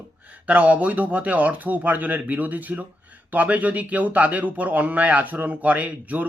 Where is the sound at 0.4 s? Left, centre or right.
Right.